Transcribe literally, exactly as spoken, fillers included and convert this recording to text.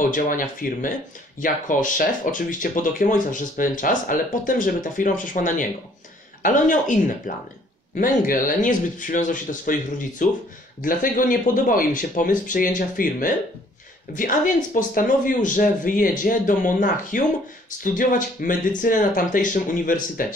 Działania firmy jako szef, oczywiście pod okiem ojca przez pewien czas, ale potem, żeby ta firma przeszła na niego. Ale on miał inne plany. Mengele niezbyt przywiązał się do swoich rodziców, dlatego nie podobał im się pomysł przejęcia firmy, a więc postanowił, że wyjedzie do Monachium studiować medycynę na tamtejszym uniwersytecie.